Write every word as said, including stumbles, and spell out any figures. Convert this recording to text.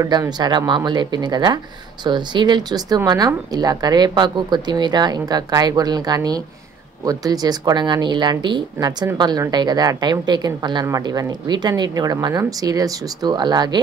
చూడడం చాలా మామూలు అయిపోయింది కదా. సో సీరియల్ చూస్తూ మనం ఇలా కరివేపాకు, కొత్తిమీర, ఇంకా కాయగూరలను కానీ ఒత్తులు చేసుకోవడం కానీ ఇలాంటి నచ్చని పనులు ఉంటాయి కదా, టైం టేకెన్ పనులు అనమాట ఇవన్నీ. వీటన్నిటిని కూడా మనం సీరియల్స్ చూస్తూ అలాగే.